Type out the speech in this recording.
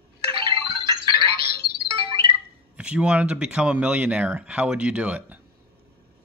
If you wanted to become a millionaire, how would you do it?